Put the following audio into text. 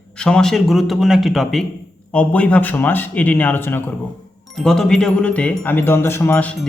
সমাসের গুরুত্বপূর্ণ একটি টপিক অব্যয়ীভাব সমাস, এটি নিয়ে আলোচনা করব। গত ভিডিওগুলোতে আমি দ্বন্দ্ব সমাস,